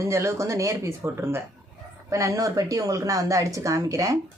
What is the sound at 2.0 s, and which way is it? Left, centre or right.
Speech, right.